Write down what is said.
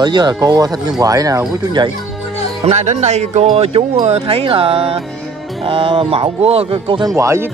Ở dưới là cô Thanh Kim Huệ nè quý chú anh chị. Hôm nay đến đây cô chú thấy là mộ của cô Thanh Huệ với.